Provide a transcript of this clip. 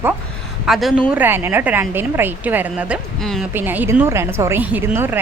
അപ്പോൾ അത് 100 രൂപ തന്നെയാണ് കേട്ടോ രണ്ടിനും റേറ്റ് വരുന്നത്. പിന്നെ 200 രൂപയാണ്, സോറി 200 രൂപ.